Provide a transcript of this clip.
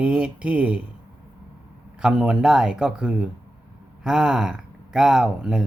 นี้ที่ คำนวณได้ก็คือ 5 9 1